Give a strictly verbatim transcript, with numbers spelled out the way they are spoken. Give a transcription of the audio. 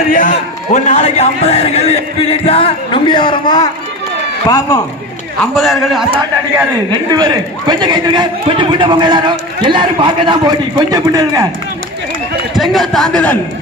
ஒரு நாளைக்கு ஐம்பதாயிரம் கல் எக்ஸ்பீரியன்ஸா நுங்கிய வரமா பாப்போம். ஐம்பதாயிரம் கல் அசால்ட் அடிக்காது. ரெண்டு பேரு கொஞ்சம் கைத்துருங்க, கொஞ்சம் புண்ண போங்க. எல்லாரும் எல்லாரும் பார்க்க தான் போட்டி. கொஞ்சம் புண்ண இருங்க. செங்கல் தாங்குதல்.